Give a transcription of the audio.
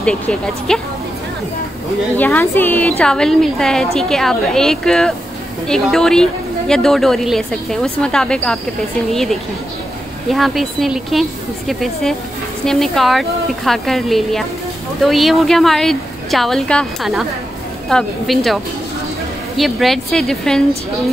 देखिएगा, ठीक है। यहाँ से चावल मिलता है, ठीक है। आप एक डोरी या दो डोरी ले सकते हैं, उस मुताबिक आपके पैसे होंगे। ये देखें, यहाँ पे इसने लिखे इसके पैसे, इसने अपने कार्ड दिखा कर ले लिया। तो ये हो गया हमारे चावल का खाना। अब विंडो, ये ब्रेड से डिफरेंट।